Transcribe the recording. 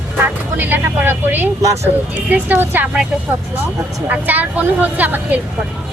পাঁচ বোনে লেখাপড়া করি। মাশাআল্লাহ। বিজনেসটা হচ্ছে আমার একটা স্বপ্ন। আর চার বোন হচ্ছে আমাকে হেল্প করে।